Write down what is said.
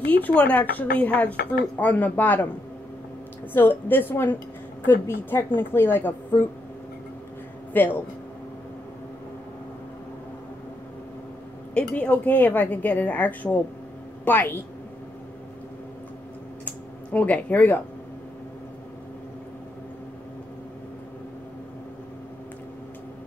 Each one actually has fruit on the bottom. So this one could be technically like a fruit filled. It'd be okay if I could get an actual bite. Okay, here we go.